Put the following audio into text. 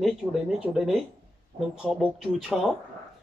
នេះជួរដេកនេះជួរដេកនេះនិងផលបូកជួរឈរ។